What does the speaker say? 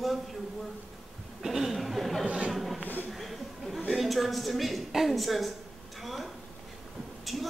Love your work. Then he turns to me and says, Todd, do you